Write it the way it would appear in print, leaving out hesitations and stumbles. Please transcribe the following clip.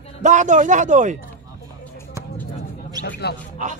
Dadoy, Dadoy.